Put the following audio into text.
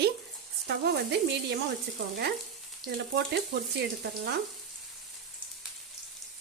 ஸ்டவ்வை வந்து மீடியமாக வச்சுக்கோங்க. இதில் போட்டு பொரிச்சு எடுத்துடலாம்.